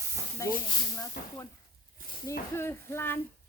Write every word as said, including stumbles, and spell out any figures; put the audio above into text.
นี่ถึงแล้วทุกคน นี่คือลาน